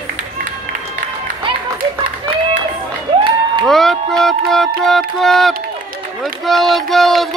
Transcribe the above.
Hop, hop, hop, hop, hop! Let's go, let's go, let's go!